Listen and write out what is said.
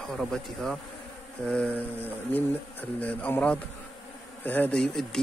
محاربتها من الأمراض، فهذا يؤدي.